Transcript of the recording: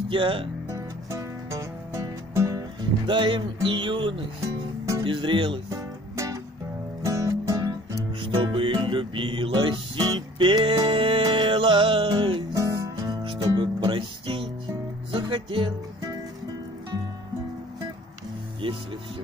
Дай им и юность, и зрелость, чтобы любилось и пелось, чтобы простить захотелось, если все.